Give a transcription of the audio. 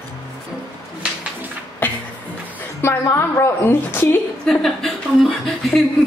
My mom wrote Nikki.